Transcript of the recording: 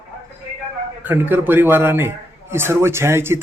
खंडकर परिवाराने ही सर्व छायाचित्र.